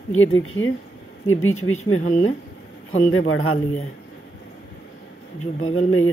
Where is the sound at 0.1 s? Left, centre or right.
Left.